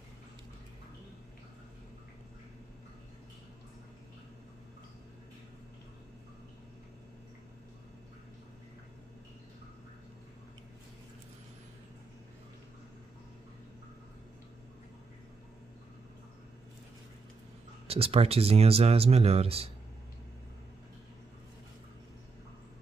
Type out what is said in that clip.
Essas partezinhas são as melhores.